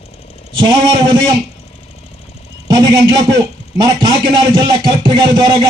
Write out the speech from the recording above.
సోమవారం ఉదయం 10 గంటలకు మన కాకినాడ జిల్లా కలెక్టర్ గారి ద్వారా.